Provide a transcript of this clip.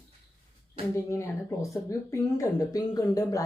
ഇതിങ്ങനെയാണ് closeup view. Pink ഉണ്ട്, black.